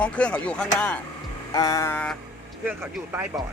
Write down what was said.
ห้องเครื่องเขาอยู่ข้างหน้า เครื่องเขาอยู่ใต้เบาะ